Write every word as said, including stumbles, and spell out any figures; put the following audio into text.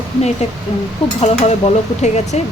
এটা খুব ভালোভাবে বলক উঠে গেছে।